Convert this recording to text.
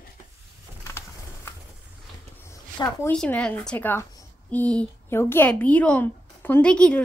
자, 보이시면 제가 이 여기에 미롬 번데기를.